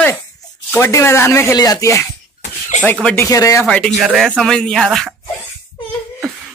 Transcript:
कबड्डी मैदान में खेली जाती है भाई। कबड्डी खेल रहे हैं, फाइटिंग कर रहे हैं, समझ नहीं आ रहा।